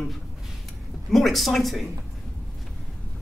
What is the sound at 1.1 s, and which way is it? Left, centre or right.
Speech, centre.